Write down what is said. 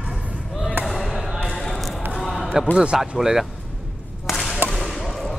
那不是杀球来的。